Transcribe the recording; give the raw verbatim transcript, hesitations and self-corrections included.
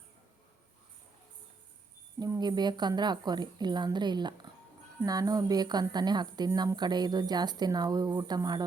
ನಿಮಗೆ ಬೇಕಂದ್ರೆ ಹಾಕೋರಿ, ಇಲ್ಲಾಂದರೆ ಇಲ್ಲ. ನಾನು ಬೇಕಂತಲೇ ಹಾಕ್ತೀನಿ. ನಮ್ಮ ಕಡೆ ಇದು ಜಾಸ್ತಿ ನಾವು ಊಟ ಮಾಡೋದು.